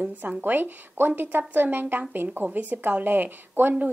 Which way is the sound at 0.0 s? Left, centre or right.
Right.